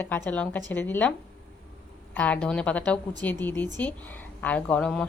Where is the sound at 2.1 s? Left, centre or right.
Centre.